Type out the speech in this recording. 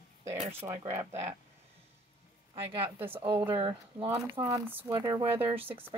there, so I grabbed that. I got this older Lawn Fawn Sweater Weather 6x